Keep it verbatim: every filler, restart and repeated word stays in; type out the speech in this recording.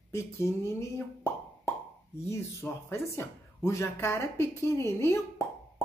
Pequenininho. Isso, ó. Faz assim, ó. O jacaré pequenininho.